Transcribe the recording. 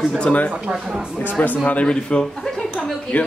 People tonight expressing how they really feel. You get